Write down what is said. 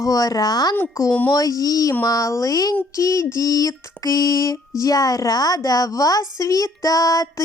Ранку, мої маленькі дітки. Я рада вас вітати.